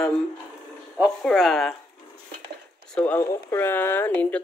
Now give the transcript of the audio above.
Okra. So ang okra nindot.